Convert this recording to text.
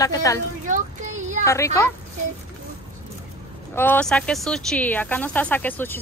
¿Qué tal? ¿Está rico? Oh, sake sushi. Acá no está sake sushi.